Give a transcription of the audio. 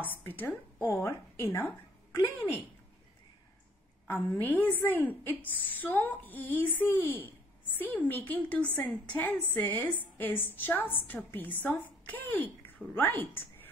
Hospital or in a clinic. Amazing! It's so easy. See, making two sentences is just a piece of cake, right?